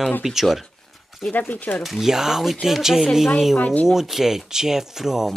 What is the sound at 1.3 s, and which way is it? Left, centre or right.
Speech, left.